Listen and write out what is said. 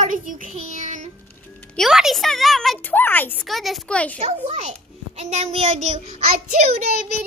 As you can. You already said that like twice. Goodness gracious. So what? And then we'll do a 2-day video.